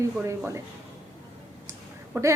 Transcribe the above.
করেই বলে। ওটাই।